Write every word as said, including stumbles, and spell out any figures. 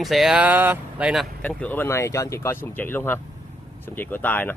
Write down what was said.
Sẽ đây nè, cánh cửa bên này cho anh chị coi sùng chỉ luôn ha, sùng chỉ cửa tài nè.